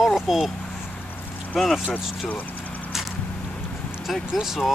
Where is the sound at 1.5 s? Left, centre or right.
Centre.